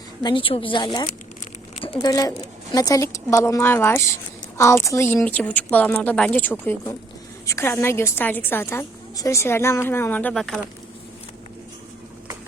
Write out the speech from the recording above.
Bence çok güzeller. Böyle metalik balonlar var. Altılı 22,5 balonlar da bence çok uygun. Şu kremleri gösterdik zaten. Şöyle şeylerden var, hemen onlara da bakalım.